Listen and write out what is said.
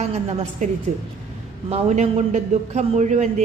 നമസ്കരിച്ചു. മൗനം കൊണ്ട് ദുഃഖം മുഴുവൻ.